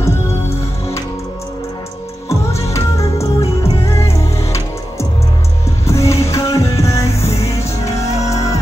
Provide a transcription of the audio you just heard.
오직 너만 보이게. Pretty girl, you like.